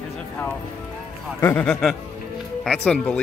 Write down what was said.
Because of how hot it was. That's unbelievable.